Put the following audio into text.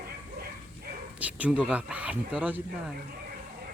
집중도가 많이 떨어진다.